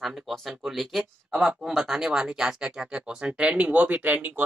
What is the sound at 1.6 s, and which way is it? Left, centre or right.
Speech, centre.